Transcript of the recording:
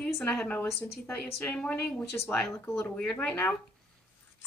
And I had my wisdom teeth out yesterday morning, which is why I look a little weird right now.